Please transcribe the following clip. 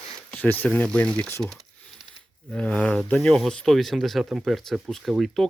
Шестерня Бендіксу. До нього 180 А це пусковий ток.